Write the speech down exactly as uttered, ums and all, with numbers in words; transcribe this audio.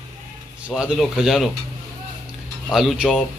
સ્વાદનો ખજાનો, આલુ ચોપ.